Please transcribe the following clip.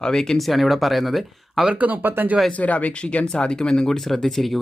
വേക്കൻസിയാണ് ഇവിടെ പറയുന്നത്. അവർക്ക് 35 വയസ്സ് വരെ അപേക്ഷിക്കാൻ സാധിക്കുമെന്നും കൂടി ശ്രദ്ധിച്ചിരിക്കുക.